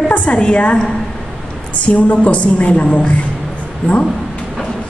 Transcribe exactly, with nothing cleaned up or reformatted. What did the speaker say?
¿Qué pasaría si uno cocina el amor? ¿No?